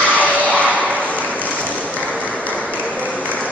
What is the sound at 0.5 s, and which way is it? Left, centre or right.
Applause, left.